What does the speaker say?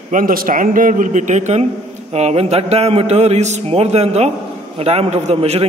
When the standard will be taken, when that diameter is more than the diameter of the measuring.